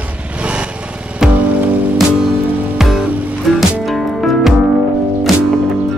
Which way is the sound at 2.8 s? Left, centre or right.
Centre.